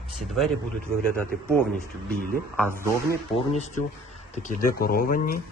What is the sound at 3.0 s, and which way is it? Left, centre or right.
Speech, centre.